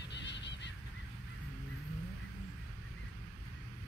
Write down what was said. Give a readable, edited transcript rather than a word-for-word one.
(no speech)